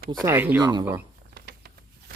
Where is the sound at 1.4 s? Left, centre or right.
Right.